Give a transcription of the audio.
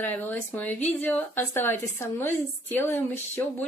Понравилось мое видео, оставайтесь со мной, сделаем еще больше.